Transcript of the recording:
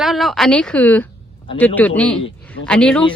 แล้วอันนี้คือ จุดๆนี่ อันนี้ลูก